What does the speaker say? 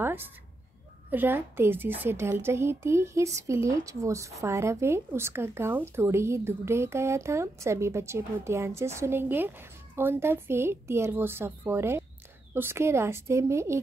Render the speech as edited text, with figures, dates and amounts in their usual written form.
रात तेज़ी से ढल रही थी। His village was far away. उसका गांव थोड़ी ही दूर रह गया था। सभी बच्चे बहुत ध्यान से सुनेंगे। On the way there was a forest. उसके रास्ते में एक